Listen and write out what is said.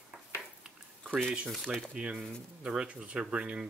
creations lately and the retros they're bringing.